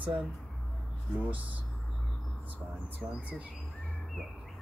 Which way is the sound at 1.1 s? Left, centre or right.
Right.